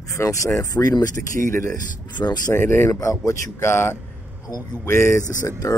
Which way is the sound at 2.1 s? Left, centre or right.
Left.